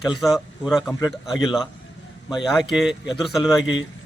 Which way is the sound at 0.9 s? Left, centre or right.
Centre.